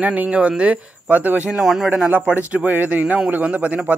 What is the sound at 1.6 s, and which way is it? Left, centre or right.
Speech, centre.